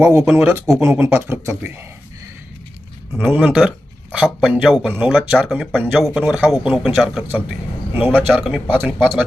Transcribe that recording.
ओपनवरच open open 5 फरक चालतोय. 9 नंतर हा पंजा ओपन, 9ला 4 कमी पंजा ओपनवर हा ओपन ओपन 4 फरक चालतोय. 9ला 4 कमी 5 आणि 5ला.